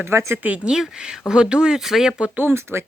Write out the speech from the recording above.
20 днів годують своє потомство.